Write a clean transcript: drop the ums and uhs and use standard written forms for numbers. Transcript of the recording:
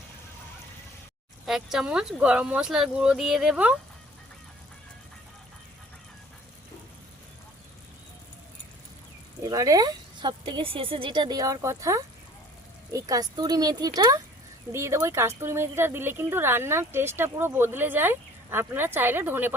1 চামচ গরম মশলার গুঁড়ো দিয়ে দেব। এবারে সব থেকে শেষে যেটা দেওয়ার কথা, এই কাস্তুরি মেথিটা দিয়ে দেবো। এই কাস্তুরি মেথিটা দিলে কিন্তু রান্নার টেস্টটা পুরো বদলে যায়। আপনারা চাইলে ধনে